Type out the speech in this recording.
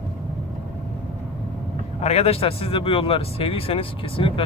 Arkadaşlar, siz de bu yolları sevdiyseniz kesinlikle.